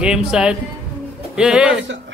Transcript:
Games आहेत. हे.